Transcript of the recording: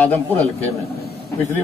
आदमपुर हल्के में पिछली।